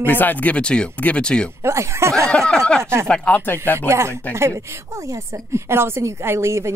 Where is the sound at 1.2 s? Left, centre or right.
Centre.